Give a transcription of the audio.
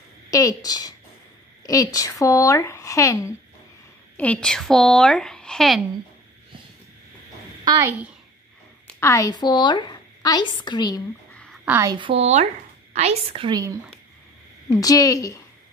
H. H for hen. H for hen. I. I for ice cream. I for ice cream. J.